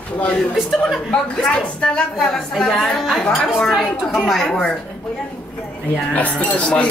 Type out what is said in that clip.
Gusto ko na. Mag-hands na lang para sa Ayan. Diba? I was Or trying to get kamay or Ayan.